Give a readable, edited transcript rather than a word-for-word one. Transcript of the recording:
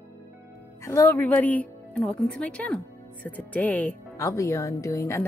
Hello everybody and welcome to my channel. So today I'll be on doing